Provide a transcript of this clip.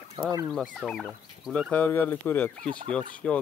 Hammasidan bor. Bular tayyorgarlik ko'ryapti kechki yotishga.